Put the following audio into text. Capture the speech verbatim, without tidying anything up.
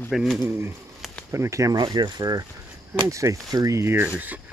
I've been putting the camera out here for, I'd say three years.